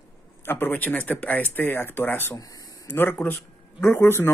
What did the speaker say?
Aprovechen a este actorazo. No recuerdo su nombre.